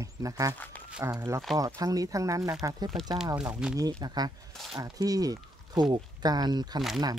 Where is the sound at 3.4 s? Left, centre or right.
Centre.